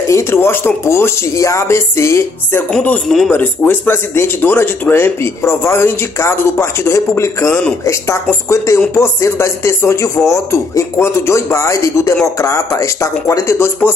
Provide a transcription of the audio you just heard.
Entre o Washington Post e a ABC. Segundo os números, o ex-presidente Donald Trump, provável indicado do Partido Republicano, está com 51% das intenções de voto, enquanto Joe Biden, do Democrata, está com 42%.